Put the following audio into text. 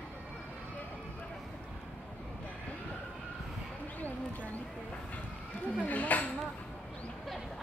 見てよ、兄ちゃん見て。兄ちゃんのママ。